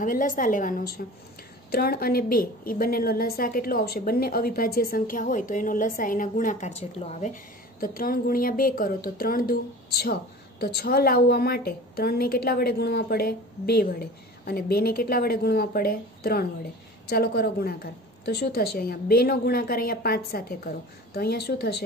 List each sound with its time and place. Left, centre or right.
0.0 s a woman's voice: left